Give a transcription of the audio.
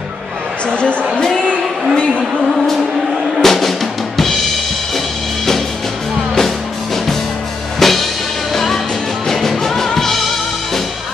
So just leave me alone.